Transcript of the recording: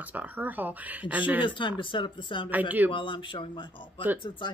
About her haul. And she has time to set up the sound effect while I'm showing my haul. But since I